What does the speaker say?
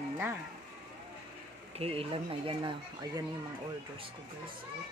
Na. Okay, ilan na? Yan na. Ayan yung mga orders ko, guys. Oh.